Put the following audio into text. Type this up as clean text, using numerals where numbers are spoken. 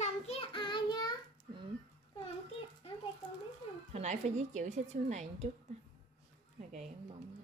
Làm cái A nha. Ừ. Làm cái A thì con biết làm. Hồi nãy phải viết chữ xích xuống này một chút ta. Rồi gậy ăn bông.